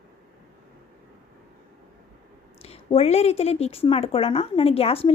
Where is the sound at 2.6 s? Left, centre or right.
Left.